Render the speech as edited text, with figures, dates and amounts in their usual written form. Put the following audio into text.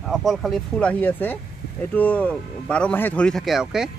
অকল খালি ফুল আহি আছে। এইটো 12 মাহে ধৰি থাকে, অ'কে।